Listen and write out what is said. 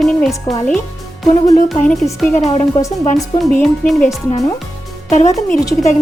పిండిని వేసుకోవాలి. పునుగులు పైన క్రిస్పీగా రావడం కోసం 1 స్పూన్ బియ్యం పిండిని వేస్తున్నాను. తర్వాత మీ రుచికి తగిన